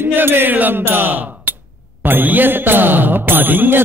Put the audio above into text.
മേളം താ. പയ്യത്താ പതിഞ്ഞ.